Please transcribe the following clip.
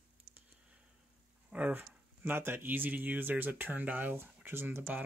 are not that easy to use. There's a turn dial, which is in the bottom.